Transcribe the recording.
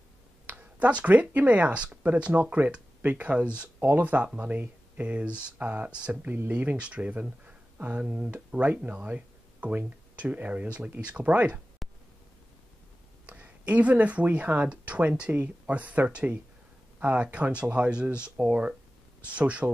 That's great, you may ask, but it's not great because all of that money is simply leaving Strathaven and right now going to areas like East Kilbride. Even if we had 20 or 30 council houses or social